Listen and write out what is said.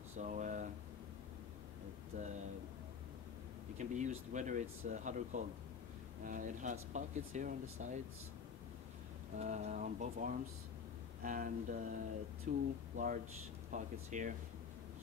So it can be used whether it's hot or cold. It has pockets here on the sides, on both arms, and two large pockets here.